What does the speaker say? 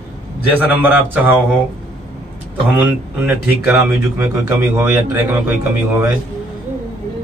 जैसा नंबर आप चाहो हो तो हम उनने ठीक करा, म्यूजिक में कोई कमी हो या ट्रैक में कोई कमी होवे।